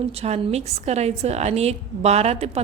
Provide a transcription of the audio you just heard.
छान मिक्स करायचं आणि एक 12 ते